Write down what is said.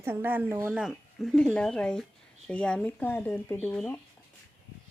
ทางด้านโน้นน่ะมันเป็นอะไรแต่ยายไม่กล้าเดินไปดูเนาะ